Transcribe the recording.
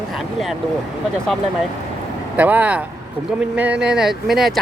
ถามพี่แลนดูว่าจะซ่อมได้ไหม แต่ว่าผมก็ไม่แน่ใจ